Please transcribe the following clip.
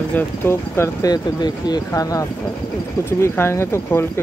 जब तोप करते हैं तो देखिए खाना कुछ भी खाएंगे तो खोल के।